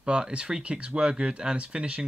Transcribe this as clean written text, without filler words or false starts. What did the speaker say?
But his free kicks were good and his finishing